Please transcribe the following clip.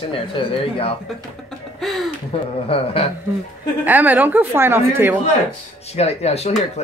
In there too. There you go. Emma, don't go flying off the table. She got it. Yeah, she'll hear it.